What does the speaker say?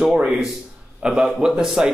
Stories about what the site